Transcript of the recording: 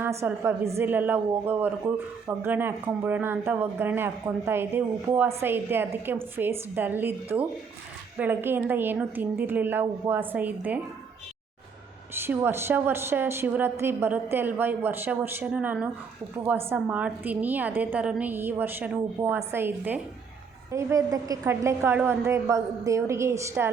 ಸ್ವಲ್ಪ ವಿಸಿಲೆಲ್ಲ ಹೋಗೋವರೆಗೂ ಒಗ್ಗರಣೆ ಹಾಕ್ಕೊಂಬಿಡೋಣ ಅಂತ ಒಗ್ಗರಣೆ ಹಾಕ್ಕೊತಾ ಇದ್ದೆ. ಉಪವಾಸ ಇದ್ದೆ, ಅದಕ್ಕೆ ಫೇಸ್ ಡಲ್ ಇತ್ತು. ಬೆಳಗ್ಗೆಯಿಂದ ಏನೂ ತಿಂದಿರಲಿಲ್ಲ, ಉಪವಾಸ ಇದ್ದೆ. ವರ್ಷ ವರ್ಷ ಶಿವರಾತ್ರಿ ಬರುತ್ತೆ ಅಲ್ವಾ, ವರ್ಷ ವರ್ಷವೂ ನಾನು ಉಪವಾಸ ಮಾಡ್ತೀನಿ. ಅದೇ ಥರನೂ ಈ ವರ್ಷವೂ ಉಪವಾಸ ಇದ್ದೆ. ನೈವೇದ್ಯಕ್ಕೆ ಕಡಲೆಕಾಳು ಅಂದರೆ ದೇವರಿಗೆ ಇಷ್ಟ.